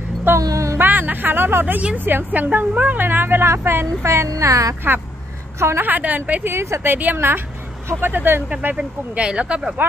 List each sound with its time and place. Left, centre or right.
0.4 s music: right
0.7 s a sound: right
2.0 s a woman's voice: right
5.6 s a woman's voice: right
5.9 s a woman's voice: right
6.5 s a woman's voice: right
8.7 s speech: centre
9.8 s speech: right